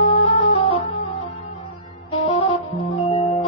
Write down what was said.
(no speech)